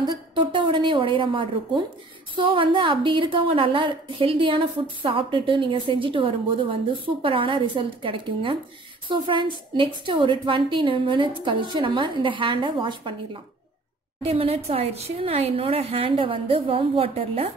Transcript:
வந்து தொட்ட உடனே உடையிற மாதிரி இருக்கும். ஸோ வந்து அப்படி இருக்கவங்க நல்லா ஹெல்த்தியான ஃபுட் சாப்பிட்டுட்டு நீங்கள் செஞ்சுட்டு வரும்போது வந்து சூப்பரான ரிசல்ட் கிடைக்குங்க. So friends, next ஒரு 20 மினிட்ஸ் கழிச்சு நம்ம இந்த ஹேண்டை வாஷ் பண்ணிடலாம். 20 மினிட்ஸ் ஆயிடுச்சு. நான் என்னோட ஹேண்டை வந்து வார்ம் வாட்டரில்